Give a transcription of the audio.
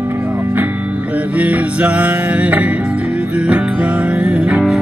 Let his eyes do the crying.